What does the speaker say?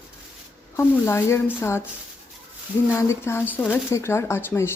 Hamurlar yarım saat dinlendikten sonra tekrar açma işlemi.